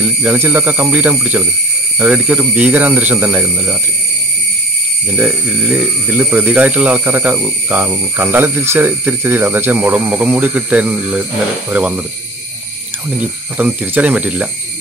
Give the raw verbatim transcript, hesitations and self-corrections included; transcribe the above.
ജനച്ചില്ലൊക്കെ complete അങ്ങ് പിടിച്ചെടുക്കും. എനിക്കൊരു ഭീകരാന്തരീക്ഷം തന്നെയായിരുന്നു ഇന്നലെ രാത്രി. ഇതിന്റെ ഇതിൽ ഇതിൽ പ്രതികളായിട്ടുള്ള ആൾക്കാരൊക്കെ കണ്ടാലും തിരിച്ച തിരിച്ചറിയില്ല. എന്താ വെച്ചാൽ മുഖം മുഖം മൂടി കിട്ടായിരുന്നു ഇന്നലെ അവരെ വന്നത്. അതുകൊണ്ട് എനിക്ക് പെട്ടെന്ന് തിരിച്ചറിയാൻ പറ്റില്ല.